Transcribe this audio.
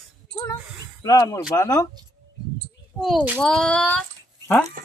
કોણ? પેલા મુરભાનો. ઓ વાહ. હા.